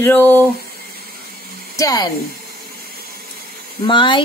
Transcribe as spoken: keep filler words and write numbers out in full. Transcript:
Zero, ten. My.